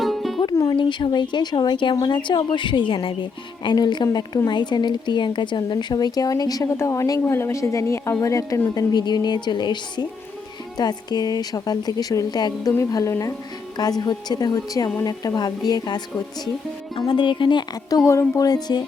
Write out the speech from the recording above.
Good morning সবাইকে, সবাই কেমন আছো অবশ্যই জানাবে। And welcome back to my channel Priyanka Chandan. সবাইকে অনেক স্বাগত, অনেক ভালোবাসা জানিয়ে আবার একটা নতুন ভিডিও নিয়ে চলে এসেছি। তো আজকে সকাল থেকে শরীরটা একদমই ভালো না, কাজ হচ্ছে তা হচ্ছে এমন একটা ভাব দিয়ে কাজ করছি। আমাদের এখানে এত গরম পড়েছে।